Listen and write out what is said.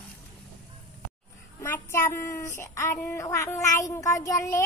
Macam orang lain kau jual.